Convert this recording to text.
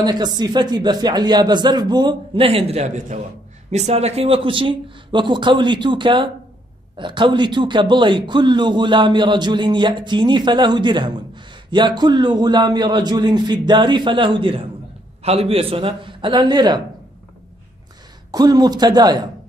کە صفەتی بە فعل یا بە زەرف بۆ نەهێندرابێتەوە. مثالەکەی وەکو چی؟ وەکو قەولی توکە بڵێ كل غلام رجل يأتيني فله درهم، يا كل غلام رجل في الدار فله درهم. حاڵی بووە چۆنە؟ الآن لێرە كل مبتدایە.